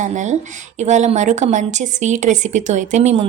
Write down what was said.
Channel. ఇవాళ మరొక మంచి స్వీట్ రెసిపీతో అయితే మీ ముందు.